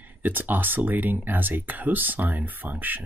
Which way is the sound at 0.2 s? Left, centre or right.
Right.